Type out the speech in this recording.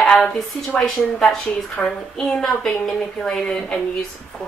Out of this situation that she is currently in, of being manipulated and used for